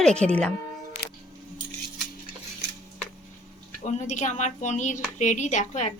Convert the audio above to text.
রেখে দিলাম। অন্যদিকে আমার পনির রেডি, দেখো।